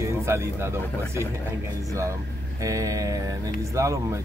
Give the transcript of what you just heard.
In salita dopo, sì, anche negli slalom. E negli slalom.